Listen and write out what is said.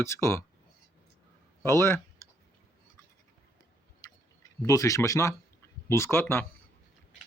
Цього. Але досить смачна, мускатна.